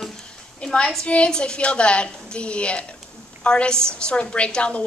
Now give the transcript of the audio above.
In my experience, I feel that the artists sort of break down the